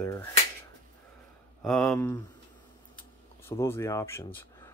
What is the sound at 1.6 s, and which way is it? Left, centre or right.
Speech, centre.